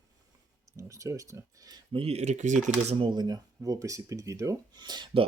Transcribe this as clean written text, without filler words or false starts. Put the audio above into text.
Ось це, ось це. Мої реквізити для замовлення в описі під відео. Да,